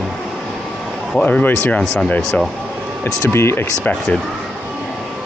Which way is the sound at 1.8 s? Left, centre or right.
Centre.